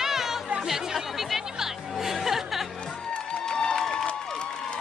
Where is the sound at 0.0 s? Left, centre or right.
Centre.